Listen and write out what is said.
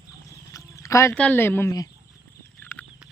काय चाललंय मम्मी?